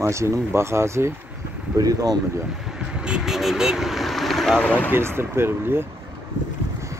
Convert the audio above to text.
Maşynyň bahasy 110 milyon. Azrak gelişdirip berip bilýär.